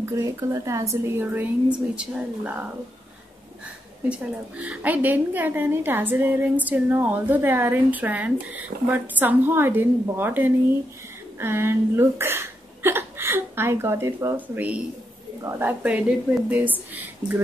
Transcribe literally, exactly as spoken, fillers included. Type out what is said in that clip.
Gray color tassel earrings, which I love. Which I love. I didn't get any tassel earrings till now, although they are in trend, but somehow I didn't bought any. And look, I got it for free. God, I paid it with this gray.